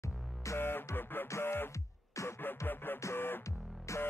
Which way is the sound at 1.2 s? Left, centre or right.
Left.